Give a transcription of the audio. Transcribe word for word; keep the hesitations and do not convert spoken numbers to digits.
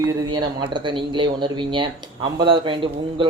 ரீதியான மாற்றத்தை நீங்களே உணர்வீங்க. ஐம்பதாவது பாயிண்ட், உங்கள்.